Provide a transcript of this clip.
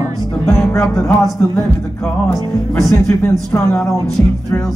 The bankrupted hearts to levy the cost. Ever since we've been strung out on cheap thrills.